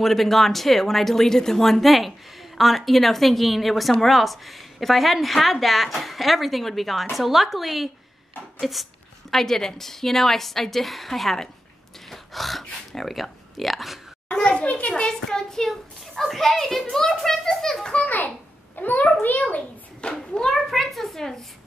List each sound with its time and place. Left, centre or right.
0.0 s a woman's voice: centre
9.3 s a woman's voice: centre
14.3 s a woman's voice: left
17.9 s a child's voice: left
20.2 s a woman's voice: centre